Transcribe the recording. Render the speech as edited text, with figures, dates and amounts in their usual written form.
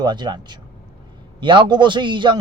않죠. 야고보서 2장.